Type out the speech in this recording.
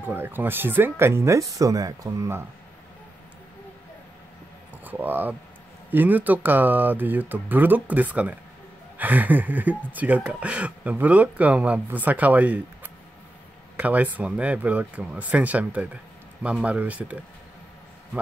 これ、この自然界にいないっすよね、こんな。ここは、犬とかで言うとブルドッグですかね。違うか。ブルドッグはまあ、ブサかわいい。かわいいっすもんね、ブルドッグも。戦車みたいで。まん丸してて。ま